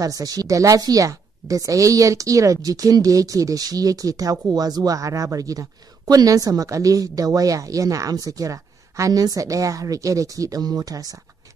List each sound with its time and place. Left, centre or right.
0.0 s a woman's voice: right